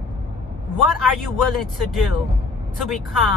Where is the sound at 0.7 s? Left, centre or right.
Centre.